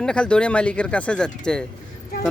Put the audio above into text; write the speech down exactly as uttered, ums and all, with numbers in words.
খালি দৌড়ে মালিকের কাছে যাচ্ছে।